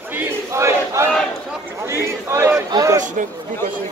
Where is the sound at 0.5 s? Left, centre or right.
Right.